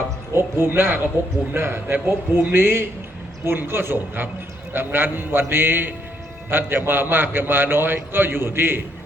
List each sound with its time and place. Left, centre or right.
0.3 s a man's voice: right